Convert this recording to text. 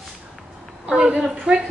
Oh, you got a prick.